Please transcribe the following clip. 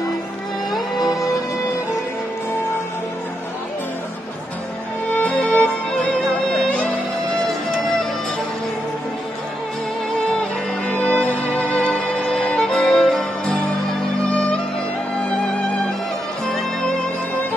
(no speech)